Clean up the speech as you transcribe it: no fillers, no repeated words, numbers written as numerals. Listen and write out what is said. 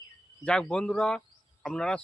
যাক বন্ধুরা, আপনারা।